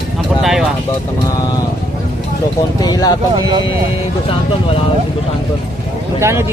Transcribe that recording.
Ampun tayo ah. About ng mga... So, konti lang kami Boss Anton, wala si Boss Anton. Magkano?